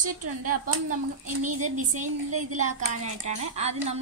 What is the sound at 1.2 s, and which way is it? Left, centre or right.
Speech, right.